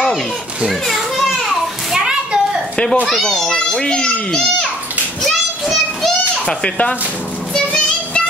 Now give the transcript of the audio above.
Ah oui. C'est bon, c'est bon. Oui. Il a éclaté. Ça s'éteint. Ça fait.